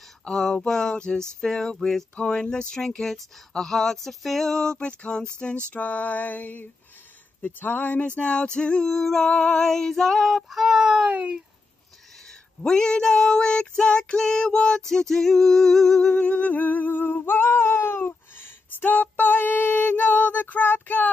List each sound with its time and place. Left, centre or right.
0.2 s female singing: centre
1.8 s a sound: centre
2.1 s female singing: centre
5.7 s music: left
8.2 s music: left
8.8 s female singing: centre
11.1 s a sound: right
12.3 s female singing: centre
16.3 s music: left
16.6 s humming: left
18.8 s music: left